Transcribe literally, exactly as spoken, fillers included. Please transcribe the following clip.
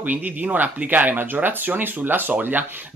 Quindi di non applicare maggiorazioni sulla soglia.